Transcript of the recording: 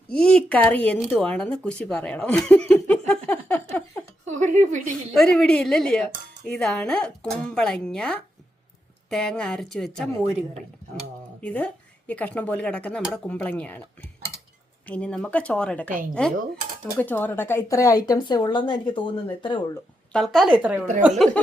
ഈ കറി എന്തുവാണെന്ന് കുശി പറയണം. ഒരു പിടിയില്ല. ഒരു പിടിയില്ലല്ലയോ? ഇതാണ് കുമ്പളങ്ങ തേങ്ങ അരച്ചു വെച്ച മോര് കറി. ഇത് ഈ കഷ്ണം പോലെ കിടക്കുന്ന നമ്മുടെ കുമ്പളങ്ങയാണ്. ഇനി നമുക്ക് ചോറെടുക്കാം. നമുക്ക് ചോറെടുക്കാം. ഇത്രയും ഐറ്റംസേ ഉള്ളെന്ന് എനിക്ക് തോന്നുന്നു. ഇത്രയേ ഉള്ളൂ തൽക്കാലം, ഇത്രയേ ഉള്ളൂ.